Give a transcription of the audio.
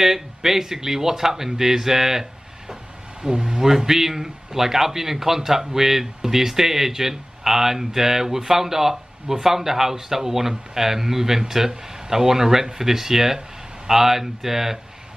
Basically what's happened is I've been in contact with the estate agent, and we found a house that we want to move into, that we want to rent for this year, and